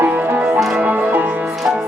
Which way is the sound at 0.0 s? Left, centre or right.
Right.